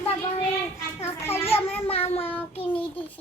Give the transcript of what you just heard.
বাবা খালি আমার মামা কিনে দিছে।